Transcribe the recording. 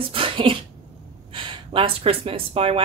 Played Last Christmas by